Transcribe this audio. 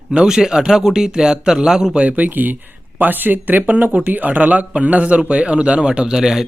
918 कोटी 73 लाख रुपयेपैकी 553 कोटी 18 लाख 50 हजार रुपये अनुदान वाटप झाले आहेत.